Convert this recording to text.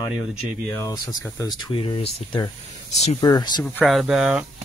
Audio, the JBL, so it's got those tweeters that they're super, super proud about.